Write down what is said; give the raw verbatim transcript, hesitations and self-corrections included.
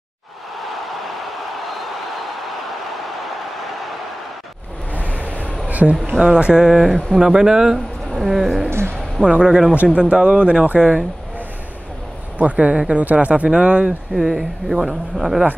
Sí, la verdad es que una pena. Eh, bueno, creo que lo hemos intentado, teníamos que, pues que, que luchar hasta el final y, y bueno, la verdad es